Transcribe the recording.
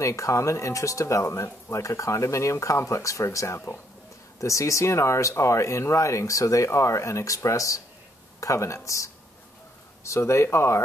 A common interest development, like a condominium complex, for example. The CC&Rs are in writing, so they are an express covenants. So they are.